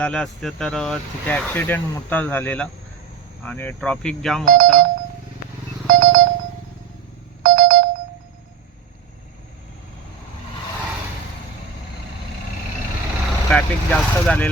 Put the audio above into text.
झालं असतं तर तिथे ॲक्सिडेंट मोठा झालेला आणि ट्रॉफिक जाम होता. ट्रॅफिक जास्त झालेलं.